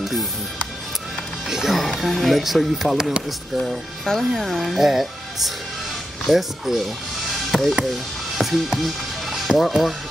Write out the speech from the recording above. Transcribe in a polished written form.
Hey, y'all, make sure you follow me on Instagram. Follow him. At SLAATERR.